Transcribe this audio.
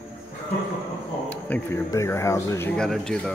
I think for your bigger houses, you got to do the